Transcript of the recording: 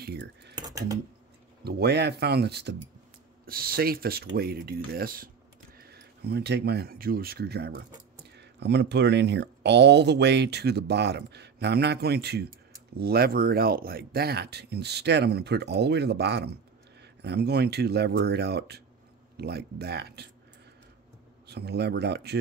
Here. And the way I found that's the safest way to do this, I'm going to take my jeweler's screwdriver. I'm going to put it in here all the way to the bottom. Now, I'm not going to lever it out like that. Instead, I'm going to put it all the way to the bottom, and I'm going to lever it out like that. So I'm going to lever it out.